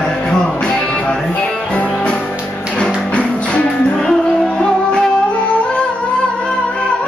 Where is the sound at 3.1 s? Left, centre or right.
Left.